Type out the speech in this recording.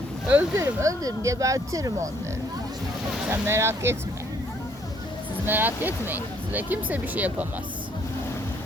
Öldürürüm, öldürürüm, gebertirim onları. Sen merak etme. Siz merak etmeyin. Size kimse bir şey yapamaz.